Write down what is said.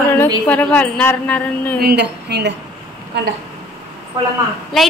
ஓரளவுக்கு பரவாயில்ல, நர நரன்னு. இந்த இந்த கண்டா போலாமா? லைட்.